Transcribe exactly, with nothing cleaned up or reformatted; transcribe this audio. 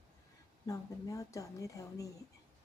น้องเป็นแมวจรอยู่แถวนี้